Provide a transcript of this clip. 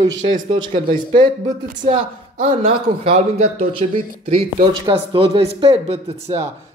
6.25 BTC-a, a nakon halvinga to će biti 3.125 BTC-a.